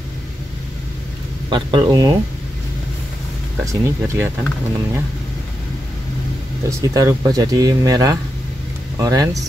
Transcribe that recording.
Purple ungu. Ke sini biar kelihatan teman-teman ya. Terus kita rubah jadi merah, orange.